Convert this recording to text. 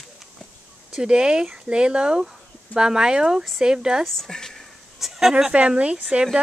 Today, Lelo Bamayo saved us and her family saved